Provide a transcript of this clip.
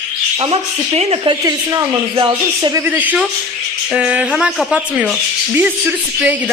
Ama spreyin de kalitelisini almanız lazım. Sebebi de şu, hemen kapatmıyor. Bir sürü spreye gider.